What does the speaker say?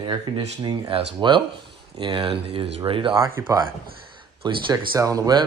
Air conditioning as well, and is ready to occupy. Please check us out on the web.